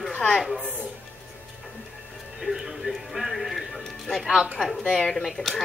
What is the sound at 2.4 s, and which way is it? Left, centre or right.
A man's voice, centre.